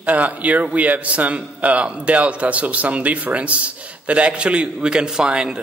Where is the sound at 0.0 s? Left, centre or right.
Right.